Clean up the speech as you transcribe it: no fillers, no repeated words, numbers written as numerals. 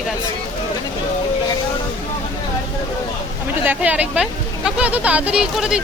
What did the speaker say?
ঠিক আছে, আমি একটু দেখাই আরেকবার। কাকু এত তাড়াতাড়ি করে দিচ্ছ।